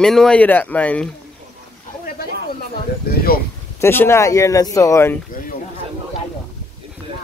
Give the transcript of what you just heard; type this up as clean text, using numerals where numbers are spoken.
Me know you that, man. They're young. So she not hear no sound. They're young.